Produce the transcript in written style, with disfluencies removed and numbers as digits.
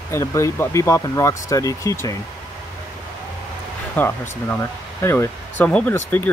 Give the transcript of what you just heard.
And a Bebop and Rocksteady keychain. Huh, there's something on there. Anyway, so I'm hoping this figure